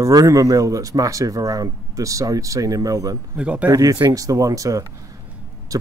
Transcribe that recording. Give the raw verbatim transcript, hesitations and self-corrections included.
The rumour mill that's massive around the scene in Melbourne. Who do you think's the one to to